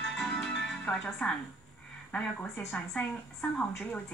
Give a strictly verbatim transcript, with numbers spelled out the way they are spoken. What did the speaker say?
各位早晨，紐約股市上升，三項主要指。